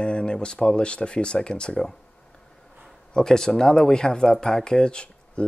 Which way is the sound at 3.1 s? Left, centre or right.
Centre.